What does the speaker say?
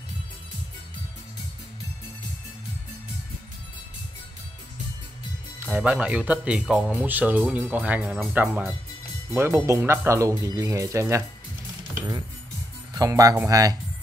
Đấy, bác nào yêu thích thì còn muốn sở hữu những con 2500 mà mới bung bung nắp ra luôn thì liên hệ cho em nha. 0302.